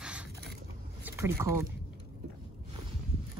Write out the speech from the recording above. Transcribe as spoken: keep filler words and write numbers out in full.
It's pretty cold.